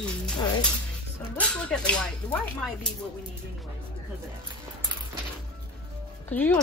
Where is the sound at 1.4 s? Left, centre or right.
Centre.